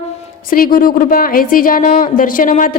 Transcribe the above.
श्री गुरु कृपा ऐसी जान, दर्शन मात्र.